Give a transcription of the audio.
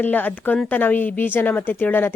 ಅದ್ಕೊಂತ ನಾವು ಈ ಬೀಜನ ಮತ್ತೆ ತಿರುಳನ್ನ.